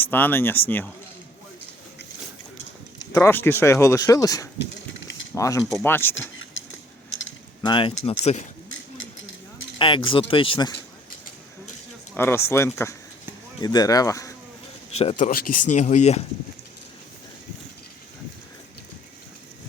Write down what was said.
Танення снігу. Трошки ще його лишилось. Можемо побачити. Навіть на цих екзотичних рослинках і деревах ще трошки снігу є.